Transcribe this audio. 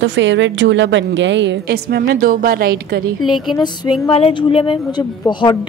तो फेवरेट झूला बन गया है ये। इसमें हमने 2 बार राइड करी, लेकिन उस स्विंग वाले झूले में मुझे बहुत